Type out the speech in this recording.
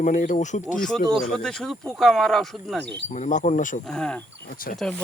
মানে এটা ওষুধ কি স্প্রে করা লাগে? ওষুধে শুধু পোকা মারা ওষুধ লাগে। মানে মাকড়নাশক। হ্যাঁ। আচ্ছা। এটা।